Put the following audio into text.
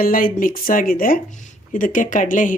ಎಲ್ಲ ಇದು ಮಿಕ್ಸ್ ಆಗಿದೆ. ಇದಕ್ಕೆ ಕಡಲೆ.